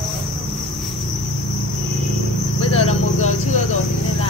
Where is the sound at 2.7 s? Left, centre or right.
Left.